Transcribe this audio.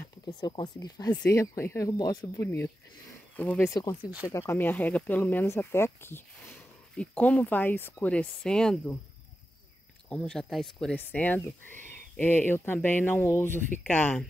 Porque se eu conseguir fazer, amanhã eu mostro bonito. Eu vou ver se eu consigo chegar com a minha rega pelo menos até aqui. E como vai escurecendo, como já tá escurecendo, eu também não ouso ficar.